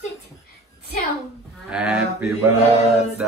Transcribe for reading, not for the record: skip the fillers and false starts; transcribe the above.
Sit down. Happy birthday.